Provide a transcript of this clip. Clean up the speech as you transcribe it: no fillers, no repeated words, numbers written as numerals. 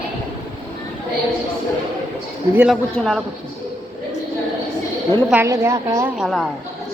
ఇది ఇలా కూర్చోండి, అలా కూర్చోండి. వెళ్ళి పర్లేదే అక్కడ అలా.